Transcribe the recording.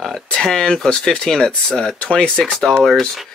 10 plus 15, that's $26.